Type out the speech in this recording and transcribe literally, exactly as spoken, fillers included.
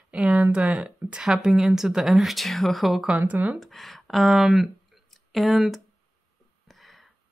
and uh, tapping into the energy of a whole continent. Um, and.